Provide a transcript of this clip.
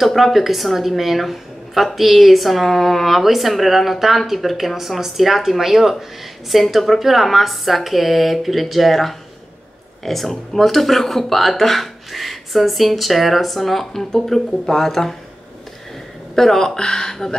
Proprio che sono di meno. Infatti a voi sembreranno tanti perché non sono stirati, ma io sento proprio la massa che è più leggera e sono molto preoccupata, sono sincera, sono un po' preoccupata, però vabbè.